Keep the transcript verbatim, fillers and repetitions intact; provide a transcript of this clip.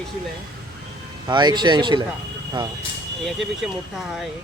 ऐंशीला आहे. हा एकशे ऐंशीला आहे. हां. याच्यापेक्षा मोठा हा आहे.